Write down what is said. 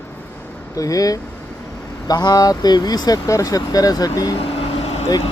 तर हे 10 ते 20 एकर शेतकऱ्यासाठी एक.